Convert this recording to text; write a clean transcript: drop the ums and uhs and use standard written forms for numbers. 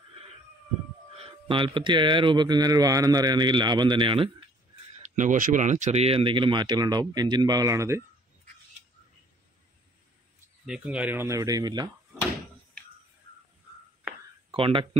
47,000 രൂപയ്ക്ക് ഇങ്ങനെ ഒരു വാഹനം എന്ന് പറയുകയാണെങ്കിൽ ലാഭം തന്നെയാണ്. നെഗോഷ്യബിളാണ്. ചെറിയ എന്തെങ്കിലും മാറ്റങ്ങളുണ്ടാവും. എൻജിൻ ഭാഗങ്ങളാണിത്. ലീക്കും കാര്യങ്ങളൊന്നും എവിടെയുമില്ല. കോൺടാക്ട്.